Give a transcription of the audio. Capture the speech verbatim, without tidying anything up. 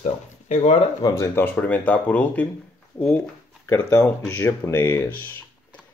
Então, agora vamos então experimentar por último o cartão japonês.